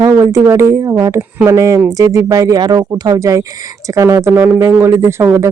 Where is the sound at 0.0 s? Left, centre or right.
Right.